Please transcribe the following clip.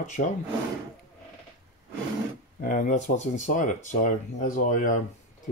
Nutshell, and that's what's inside it. So as I do